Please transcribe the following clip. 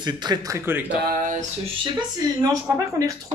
C'est très très collector. Bah, je sais pas si... Non, je crois pas qu'on les retrouve.